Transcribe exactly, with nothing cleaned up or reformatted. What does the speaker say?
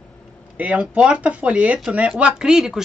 É um porta-folheto, né? O acrílico,